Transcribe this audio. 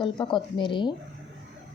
ಸ್ವಲ್ಪ ಕೊತ್ತಂಬರಿ.